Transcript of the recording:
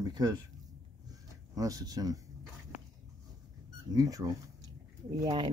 Because unless it's in neutral. Yeah, I